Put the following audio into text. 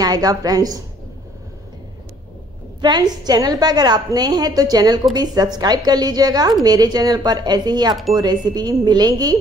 आएगा। Friends, channel पर अगर आप नए हैं तो चैनल को भी सब्सक्राइब कर लीजिएगा। मेरे चैनल पर ऐसे ही आपको रेसिपी मिलेंगी।